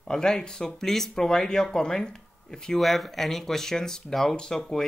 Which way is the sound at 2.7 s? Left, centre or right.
Centre.